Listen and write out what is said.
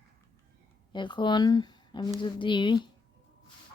এখন আমি যদি